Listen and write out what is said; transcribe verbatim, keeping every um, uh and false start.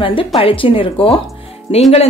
வந்து பளிச்சுன்னு இருக்கும். நீங்களும்.